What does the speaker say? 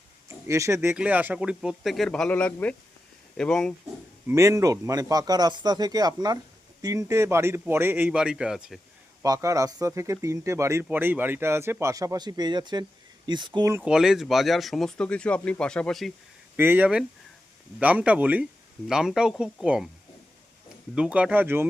এসে দেখলে আশা করি প্রত্যেকের ভালো লাগবে। এবং মেন রোড মানে পাকা রাস্তা থেকে আপনার তিনটে বাড়ির পরে এই বাড়িটা আছে। পাকা রাস্তা থেকে তিনটে বাড়ির পরেই বাড়িটা আছে। পাশাপাশি পেয়ে যাচ্ছেন স্কুল, কলেজ, বাজার, সমস্ত কিছু আপনি পাশাপাশি পেয়ে যাবেন। দামটা বলি, দামটাও খুব কম। 2 কাঠা জমি।